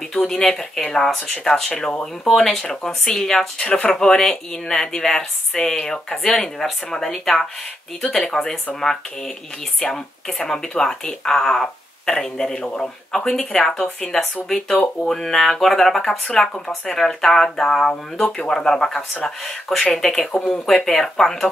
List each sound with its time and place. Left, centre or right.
0.1 s speech: centre
3.6 s speech: left
9.8 s speech: centre
15.0 s speech: centre